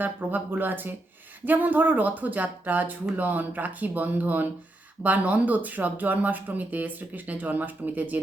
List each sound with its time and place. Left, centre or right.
0.0 s speech: right